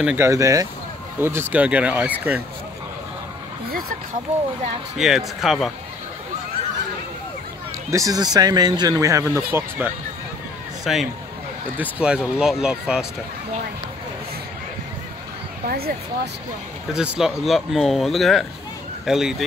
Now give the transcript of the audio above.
Gonna go there. We'll just go get an ice cream. Is this a cover or the actual? Yeah, it's a cover. This is the same engine we have in the Foxbat. Same. But this flies a lot, lot faster. Why? Why is it faster? Because it's a lot, lot more. Look at that. LED.